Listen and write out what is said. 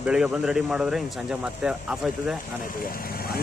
ಬೆಳಿಗ್ಗೆ ಬಂದು ರೆಡಿ ಮಾಡಿದ್ರೆ ಇನ್ನು ಸಂಜೆ ಮತ್ತೆ ಆಫ್ ಆಯ್ತದೆ, ಆನ್ ಆಯ್ತದೆ.